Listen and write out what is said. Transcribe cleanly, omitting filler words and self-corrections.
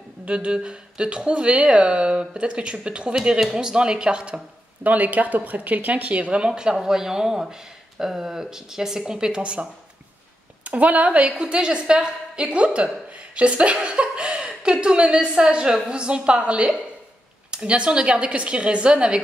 De trouver, peut-être que tu peux trouver des réponses dans les cartes. Dans les cartes auprès de quelqu'un qui est vraiment clairvoyant, qui a ces compétences-là. Voilà, bah écoutez, j'espère que tous mes messages vous ont parlé. Bien sûr, ne gardez que ce qui résonne avec